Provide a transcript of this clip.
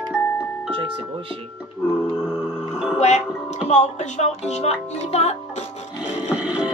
Check, c'est beau ici. Ouais. Bon, il va.